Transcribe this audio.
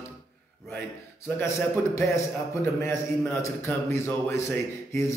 Right? So like I said, I put the mass email out to the companies, always say, here's